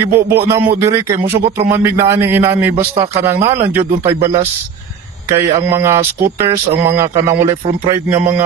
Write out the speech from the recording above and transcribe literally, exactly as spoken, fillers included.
Gibubo na mo diri kay musugot ra man mig naani inani, basta kanang nalan jud untay balas kay ang mga scooters, ang mga kanang walay front ride nga mga.